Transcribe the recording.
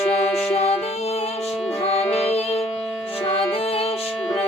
স্বদেশ ধানি স্বদেশ।